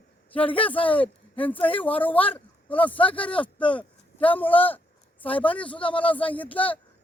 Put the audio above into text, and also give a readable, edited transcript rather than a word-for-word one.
शेडगे साहेब यांचंही वारंवार मला सहकार्य असतं. त्यामुळं साहेबांनी सुद्धा मला सांगितलं.